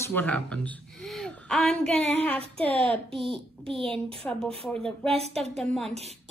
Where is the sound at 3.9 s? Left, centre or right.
Centre.